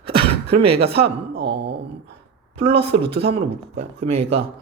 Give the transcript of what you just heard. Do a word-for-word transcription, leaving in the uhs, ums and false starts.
그러면 얘가 삼, 어, 플러스 루트 삼으로 묶을까요? 그러면 얘가